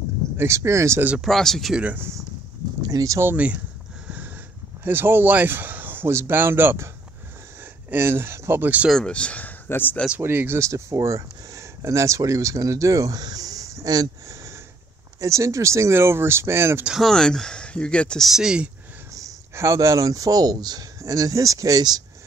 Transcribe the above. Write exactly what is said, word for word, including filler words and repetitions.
Experience as a prosecutor. And he told me his whole life was bound up in public service. That's, that's what he existed for, and that's what he was gonna do. And it's interesting that over a span of time, you get to see how that unfolds. And in his case,